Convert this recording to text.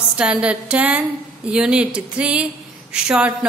Standard 10, Unit 3, short.